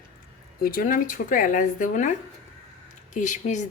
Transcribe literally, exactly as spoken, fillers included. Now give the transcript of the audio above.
ওই জন্য আমি ছোটো এলাচ দেবো না, কিশমিশ।